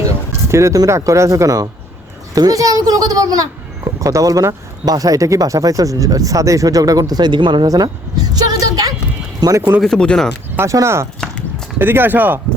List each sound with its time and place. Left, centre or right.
0.4 s speech: right
8.3 s a sound: right
9.5 s speech: right
9.8 s speech: centre
10.6 s speech: right